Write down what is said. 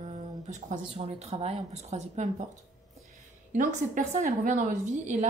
On peut se croiser sur un lieu de travail, on peut se croiser, peu importe. Et donc cette personne, elle revient dans votre vie et là,